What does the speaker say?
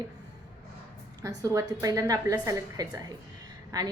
सुरुवाती पहिल्यांदा आपल्याला सॅलड खायचं आहे. आणि.